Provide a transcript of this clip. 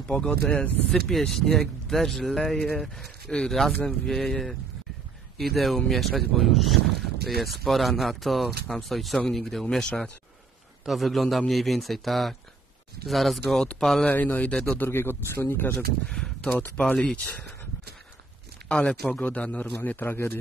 Pogodę, sypie śnieg, deszcz leje, razem wieje. Idę umieszać, bo już jest pora na to. Tam stoi ciągnik, idę umieszać. To wygląda mniej więcej tak. Zaraz go odpalę, no idę do drugiego ciągnika, żeby to odpalić. Ale pogoda normalnie tragedia.